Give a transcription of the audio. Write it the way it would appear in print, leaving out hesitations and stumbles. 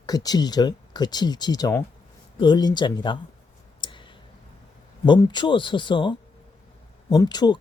거칠죠. 거칠지죠. 끌린자입니다. 멈추어 서서 멈추어.